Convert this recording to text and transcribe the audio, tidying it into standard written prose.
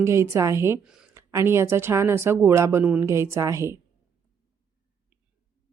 घ्यायचा आहे आणि याचा छान असा गोळा बनवून घ्यायचा आहे.